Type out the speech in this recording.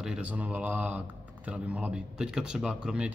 Rezonovala a která by mohla být. Teďka třeba kromě